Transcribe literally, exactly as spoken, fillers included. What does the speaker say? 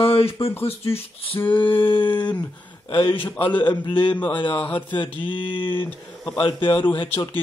Ich bin Prestige zehn. Ey, ich hab alle Embleme, Alter, hat verdient. Hab Alberto Headshot.